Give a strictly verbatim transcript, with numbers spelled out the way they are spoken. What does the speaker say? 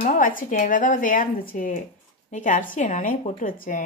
வச்சுட்டேன், வித விதையாக இருந்துச்சு. இன்றைக்கி அரிசியை நானே போட்டு வச்சேன்.